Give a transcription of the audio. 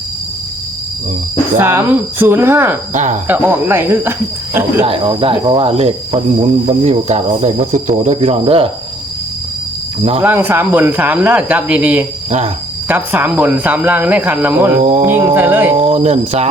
เออ 305 ก็ออกได้คือกัน ออกได้ ออกได้ เพราะว่าเลขมันหมุน มันมีโอกาสออกได้หมดสุดโตเด้อพี่น้องเด้อ เนาะ ล่างสามบนสามนะ จับดีๆ จับสามบนสามล่างในขันน้ำมนต์ โอ้ ยิงใส่เลย เน้นสาม